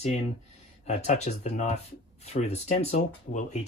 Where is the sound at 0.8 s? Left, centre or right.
Left.